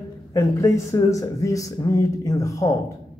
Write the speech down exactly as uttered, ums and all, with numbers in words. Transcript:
and places this need in the heart.